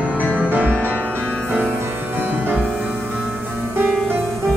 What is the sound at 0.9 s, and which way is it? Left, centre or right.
Music, right.